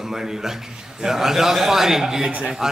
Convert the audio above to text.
Money. Like, you know, I love fighting, dude. Exactly.